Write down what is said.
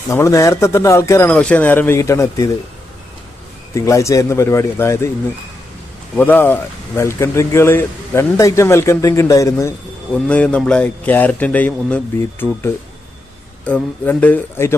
നമ്മൾ നേരത്തെ തന്നെ ആൾക്കാരാണ്, പക്ഷേ നേരം വൈകിട്ടാണ് എത്തിയത്. തിങ്കളാഴ്ചയായിരുന്നു പരിപാടി, അതായത് ഇന്ന്. അപ്പോൾ അതാ welcome ഡ്രിങ്കുകൾ, രണ്ട് item welcome drink ഉണ്ടായിരുന്നു. ഒന്ന് നമ്മളെ ക്യാരറ്റിന്റെയും ഒന്ന് ബീട്രൂട്ട്, രണ്ട് ഐറ്റം.